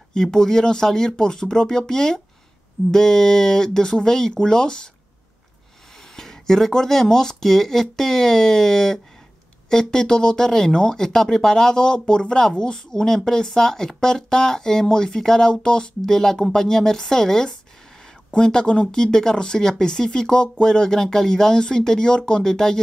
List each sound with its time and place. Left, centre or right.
0.1 s speech: centre
6.1 s speech: centre